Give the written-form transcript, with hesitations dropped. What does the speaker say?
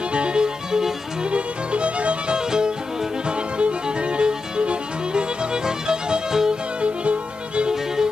(no speech)